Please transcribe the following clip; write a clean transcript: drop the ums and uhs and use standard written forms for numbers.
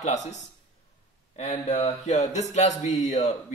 Classes. And here, this class we